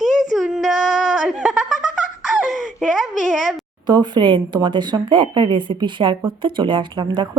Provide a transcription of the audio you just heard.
কি সুন্দর, heavy heavy. তো ফ্রেন্ড, তোমাদের সঙ্গে একটা রেসিপি শেয়ার করতে চলে আসলাম। দেখো।